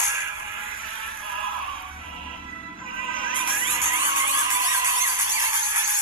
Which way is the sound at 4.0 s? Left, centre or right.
Centre.